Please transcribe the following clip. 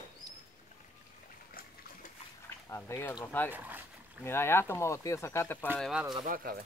Al río del Rosario. Mira, ya tomó tío zacate para llevar a la vaca, ve.